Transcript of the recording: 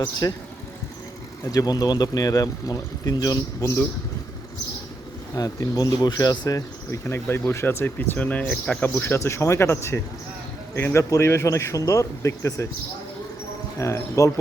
হচ্ছে যে বন্ধু বান্ধব নিয়ে এরা তিনজন বন্ধু, হ্যাঁ, তিন বন্ধু বসে আছে, ওইখানে এক ভাই বসে আছে, পিছনে এক কাকা বসে আছে, সময় কাটাচ্ছে। এখানকার পরিবেশ অনেক সুন্দর দেখতেছে, হ্যাঁ, গল্প।